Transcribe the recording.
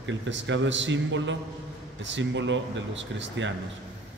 Que el pescado es símbolo de los cristianos.